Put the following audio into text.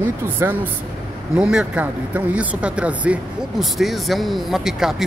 Muitos anos no mercado. Então isso para trazer robustez, é uma picape.